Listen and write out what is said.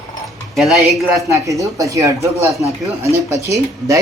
પહેલાં એક ગ્લાસ નાખી દીધું, પછી અડધો ગ્લાસ નાખ્યું અને પછી દહીં.